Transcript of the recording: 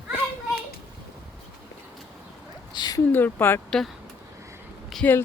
সুন্দর পার্কটা। খেল।